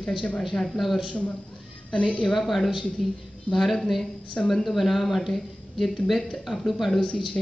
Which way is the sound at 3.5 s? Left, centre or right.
Centre.